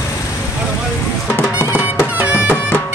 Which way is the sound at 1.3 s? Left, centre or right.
Left.